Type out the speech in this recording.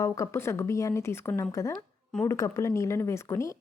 పావు కప్పు సగ్గుబియ్యాన్ని తీసుకున్నాం కదా, 3 కప్పుల నీళ్ళను వేసుకొని.